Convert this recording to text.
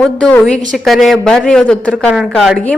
ಮುದ್ದು ವೀಕ್ಷಕರೇ, ಬರ್ರಿ ಇವತ್ತು ಉತ್ತರ ಕರ್ನಾಟಕ ಅಡ್ಗೆ.